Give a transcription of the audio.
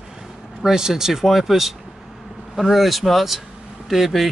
Rain sensitive wipers and really smart Deerby